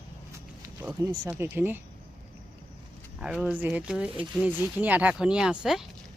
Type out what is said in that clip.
ওপৰখিনি চাওক এইখিনি। আৰু যিহেতু এইখিনি যিখিনি আধাখনীয়া আছে।